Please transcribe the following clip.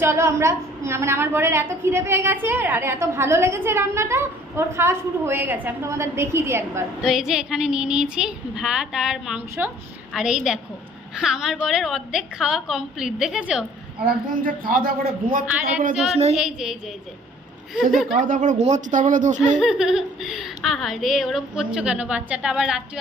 চলো আমরা, মানে আমার বরের এত খিদে পেয়ে গেছে আর এত ভালো লেগেছে রান্নাটা, ওর খাওয়া শুরু হয়ে গেছে। আমি তোমাদের দেখিয়ে দিই একবার। তো এই যে এখানে নিয়ে নিয়েছি ভাত আর মাংস, আর এই দেখো আমার বরের অর্ধেক খাওয়া কমপ্লিট, দেখেছো? আর একজন যে খাওয়া দাওয়া করে ঘুমাচ্ছে আর তার বেলায় দোষ নেই। একজন এই যে এই যে এই যে সে যে খাওয়া দাওয়া করে ঘুমাচ্ছে তার বেলায় দোষ নেই। আহা রে, ওরম করছো কেন? বাচ্চাটা আবার রাত্রি।